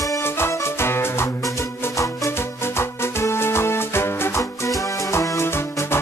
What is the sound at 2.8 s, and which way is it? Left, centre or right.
Music, left.